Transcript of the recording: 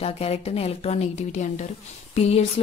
ఆ క్యారెక్టర్ని electron negativity అంటారు. పీరియడ్స్లో.